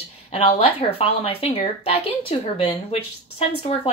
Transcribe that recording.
And I'll let her follow my finger back into her bin, which tends to work like